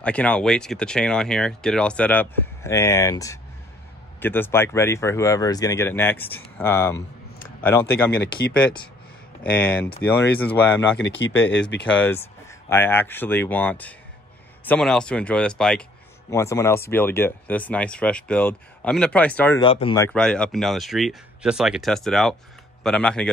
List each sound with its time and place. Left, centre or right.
0.0 s speech: centre
8.2 s speech: left
9.4 s speech: centre
11.0 s speech: left
11.8 s speech: centre
19.6 s speech: centre
20.1 s speech: centre